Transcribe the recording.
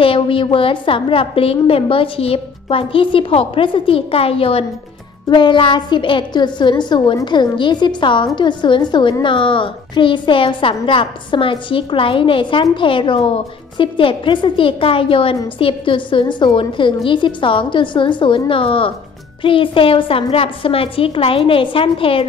Weverse สำหรับ Blink Membership วันที่ 16 พฤศจิกายน เวลา 11.00 ถึง 22.00 น. Presale สำหรับสมาชิก Live Nation Tero 17 พฤศจิกายน 10.00 ถึง 22.00 น. Presale สำหรับสมาชิก Live Nation Tero